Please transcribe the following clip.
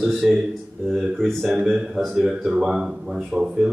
Associate Chris Sembè has directed one short film.